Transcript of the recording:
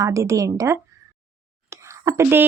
സാധ്യതയുണ്ട്. അപ്പോൾ ദേ.